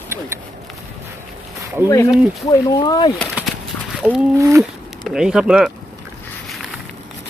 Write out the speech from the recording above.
กล้วยครับกล้วยน้อย โอ้ ไงครับนะ